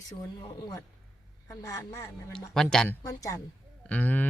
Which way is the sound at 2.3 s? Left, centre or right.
Centre.